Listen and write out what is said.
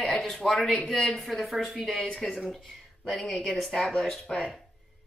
I just watered it good for the first few days because I'm letting it get established, but.